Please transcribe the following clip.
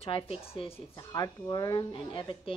Trifixes, it's a heartworm and everything.